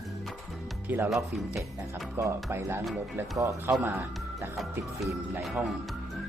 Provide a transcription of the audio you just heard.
ที่เราลอกฟิล์มเสร็จนะครับ ก็ไปล้างรถแล้วก็เข้ามานะครับติดฟิล์มในห้อง